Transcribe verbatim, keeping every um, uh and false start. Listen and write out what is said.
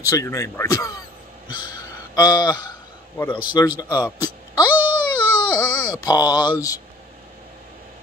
Say your name right. uh, what else? There's uh, uh, pause.